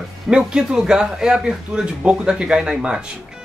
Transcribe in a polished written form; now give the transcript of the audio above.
Meu quinto lugar é a abertura de Boku Dake ga Inai Machi.